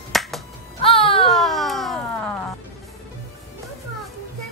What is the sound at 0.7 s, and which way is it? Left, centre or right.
Music, centre.